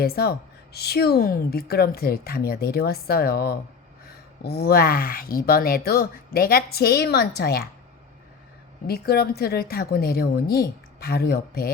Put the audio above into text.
위에서 슝 미끄럼틀 타며 내려왔어요. 우와, 이번에도 내가 제일 먼저야. 미끄럼틀을 타고 내려오니 바로 옆에